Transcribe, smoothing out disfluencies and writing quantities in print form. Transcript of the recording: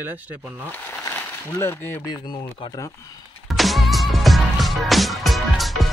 Stay பண்ணலாம். உள்ளே இருக்குது எப்படி இருக்குன்னு உங்களுக்கு காட்டுறேன்.